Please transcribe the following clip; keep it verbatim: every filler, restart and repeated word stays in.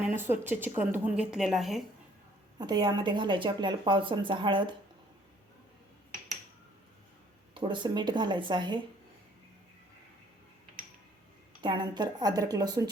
पाण्याने स्वच्छ चिकन धुवून घेतलेलं आहे. आता यामध्ये घालायचे आपल्याला पाव चमचा हळद, थोडंसं मीठ घालायचं आहे. त्यानंतर अद्रक लसूण.